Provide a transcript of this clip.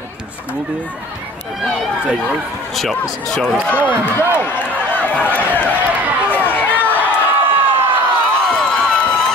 Your school did? Is that yours? Shelley's. Go, go!